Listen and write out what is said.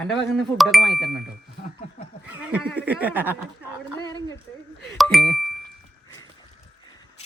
എന്റെ വകന്ന് ഫുഡൊക്കെ വാങ്ങി തരണം കേട്ടോ. അവിടുന്ന് നേരം കിട്ട്.